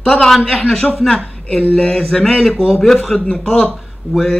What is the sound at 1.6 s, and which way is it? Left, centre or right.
Speech, left.